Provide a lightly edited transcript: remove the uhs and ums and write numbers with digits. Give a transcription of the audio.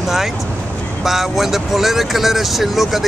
Night, but when the political leadership look at the